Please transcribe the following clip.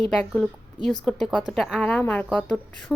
এই ব্যাগগুলো ইউজ করতে কতটা আরাম আর কত।